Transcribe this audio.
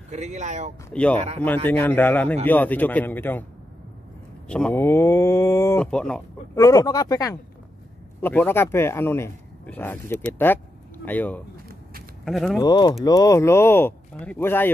Geri iki lah yo. Yo, Mancing andalan ning. Yo, dicukit. Mangan kecong. Semak. Oh. Lebokno. Lebokno kabeh, Kang. Lebokno kabeh anune. Nah, dicukit tek. Ayo. Loh, loh, loh. Wis ayo.